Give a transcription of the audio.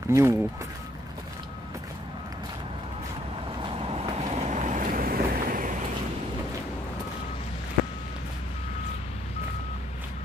Nyúl.